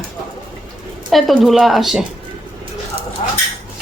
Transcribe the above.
এত ধুলা আসে।